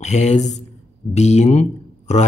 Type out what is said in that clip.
Has been.